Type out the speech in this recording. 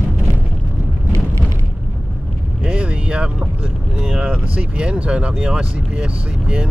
Yeah, the CPN turned up, the ICPS CPN.